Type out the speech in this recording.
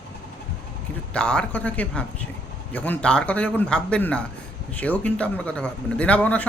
কিন্তু তার কথা কে ভাবছে? যখন তার কথা যখন ভাববেন না, সেও কিন্তু আপনার কথা ভাববেন না। দেনা পাওনার।